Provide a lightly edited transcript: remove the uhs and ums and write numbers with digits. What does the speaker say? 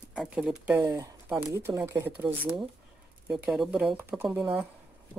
Aquele pé palito, né, que é retrozinho. Eu quero branco pra combinar.